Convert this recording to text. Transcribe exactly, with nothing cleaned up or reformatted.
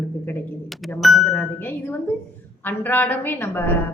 கிடைக்கிது. இதை மறந்துடாதீங்க. இது வந்து அன்றாடமே நம்ம.